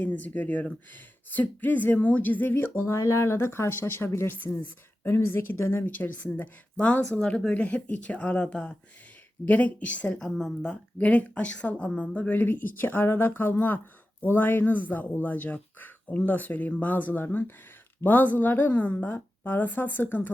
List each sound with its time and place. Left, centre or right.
0.0 s speech: left
2.8 s speech: left
5.8 s speech: left
19.1 s speech: left